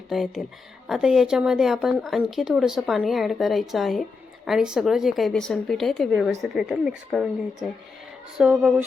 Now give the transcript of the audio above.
येतील. आता याच्यामध्ये आपण आणखी थोडंसं पाणी ॲड करायचं आहे आणि सगळं जे काही बेसन पीठ आहे ते व्यवस्थितरित्या मिक्स करून घ्यायचं आहे. सो बघू.